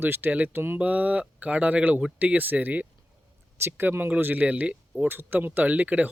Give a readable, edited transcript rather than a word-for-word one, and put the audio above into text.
ಇಷ್ಟೇ, ಅಲ್ಲಿ ತುಂಬ ಕಾಡಾನೆಗಳು ಒಟ್ಟಿಗೆ ಸೇರಿ ಚಿಕ್ಕಮಗಳೂರು ಜಿಲ್ಲೆಯಲ್ಲಿ ಸುತ್ತಮುತ್ತ ಹಳ್ಳಿ ಕಡೆ.